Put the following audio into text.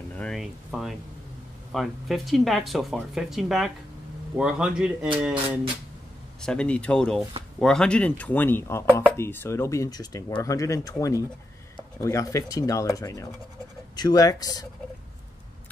All right, fine. Fine. 15 back so far. 15 back. We're 170 total. We're 120 off these, so it'll be interesting. We're 120, and we got $15 right now. 2x.